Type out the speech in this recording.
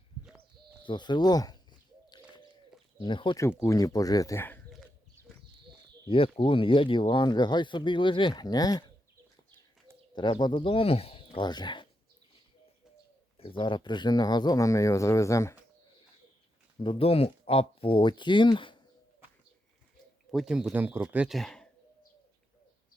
То село. Не хочу в куні пожити. Є кун, є диван, лягай собі й лежи. Не? Треба додому, каже. Ти зараз прижени газон, а ми його завеземо додому, а потім будемо кропити.